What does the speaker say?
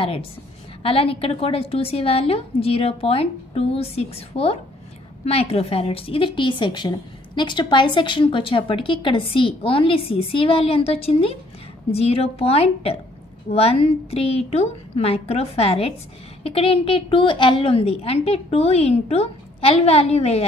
అలానే ఇక్కడ కూడా 2C value 0.264 microfarads. ఇది tea section. Next పై సెక్షన్కి వచ్చేప్పటికి ఇక్కడ C, only C, C value ఎంత వచ్చింది? 0.132 మైక్రోఫారెడ్స్. ఇక్కడ ఏంటి 2L ఉంది, అంటే 2 into L value వేయాలి.